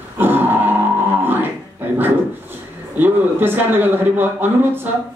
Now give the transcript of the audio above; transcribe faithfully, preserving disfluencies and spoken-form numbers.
टाइपको यो। त्यस कारणले गर्दाखेरि म अनुरोध छ।